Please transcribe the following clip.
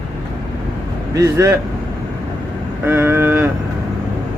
Biz de.